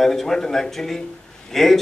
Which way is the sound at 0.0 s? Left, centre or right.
Centre.